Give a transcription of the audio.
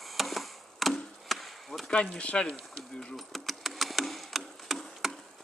Вот ткань не шарит за такую движуху.